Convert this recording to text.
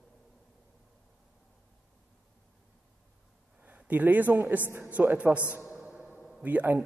Die Lesung ist so etwas wie ein